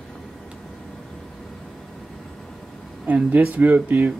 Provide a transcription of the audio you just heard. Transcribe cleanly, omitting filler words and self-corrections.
And this will be